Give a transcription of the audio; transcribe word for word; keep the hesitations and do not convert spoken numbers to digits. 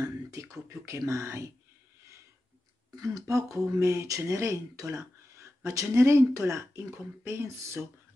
Romantico più che mai, un po' come Cenerentola, ma Cenerentola in compenso.